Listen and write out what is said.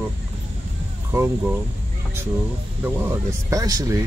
Congo to the world, especially.